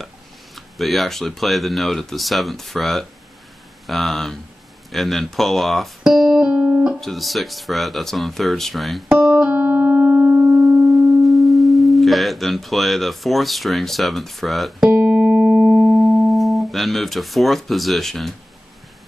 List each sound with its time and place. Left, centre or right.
0.6 s speech: centre
6.0 s music: centre
7.0 s a sound: centre; by 10.6 s right
11.2 s sine wave: centre